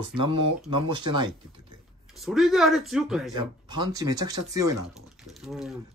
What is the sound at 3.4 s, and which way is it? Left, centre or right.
Speech, centre.